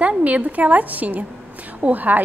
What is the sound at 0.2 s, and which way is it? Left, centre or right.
A woman's voice, right.